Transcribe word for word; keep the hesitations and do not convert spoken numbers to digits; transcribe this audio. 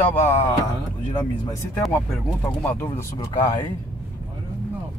A, o dinamismo. Mas se tem alguma pergunta, alguma dúvida sobre o carro aí? Olha, não.